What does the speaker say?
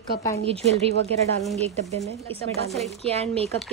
Makeup and ये jewellery वगैरह डालूंगी एक डब्बे में, इसमें डाल सेलेक्ट किया एंड मेकअप।